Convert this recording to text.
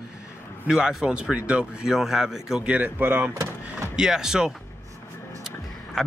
New iPhone's pretty dope. If you don't have it, go get it. But yeah, so I've